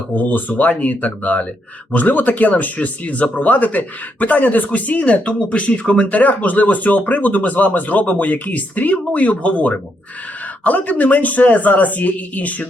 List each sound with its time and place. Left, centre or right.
0.2 s speech: left